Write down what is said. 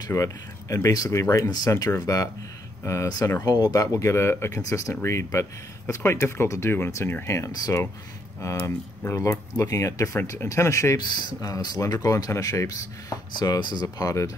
To it, and basically right in the center of that center hole, that will get a consistent read, but that's quite difficult to do when it's in your hand. So we're looking at different antenna shapes, cylindrical antenna shapes. So this is a potted